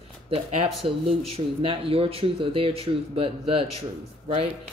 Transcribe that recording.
The absolute truth, not your truth or their truth, but the truth, right?